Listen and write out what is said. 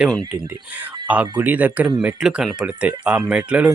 ఉంటుంది. ఆ గుడి దగ్గర మెట్లు కనపడతాయి. ఆ మెట్లలో.